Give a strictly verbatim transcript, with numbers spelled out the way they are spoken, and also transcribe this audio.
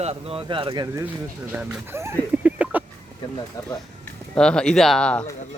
అర్థమవక అరగంట సేపు చూసిన దాన్ని కింద కర్ర. ఆహా, ఇదా? కర్ర.